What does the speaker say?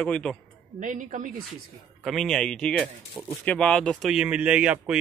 कोई तो नहीं, कमी किस चीज़ की? कमी नहीं आएगी, ठीक है। और उसके बाद दोस्तों ये मिल जाएगी आपको।